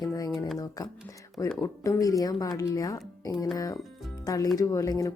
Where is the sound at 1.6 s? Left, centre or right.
Left.